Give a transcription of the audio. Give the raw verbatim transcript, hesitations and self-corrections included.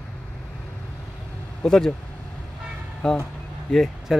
उतर जाओ। हाँ ये चले।